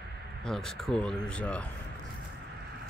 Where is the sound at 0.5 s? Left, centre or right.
Centre.